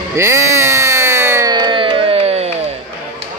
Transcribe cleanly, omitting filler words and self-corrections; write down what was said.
Yeah!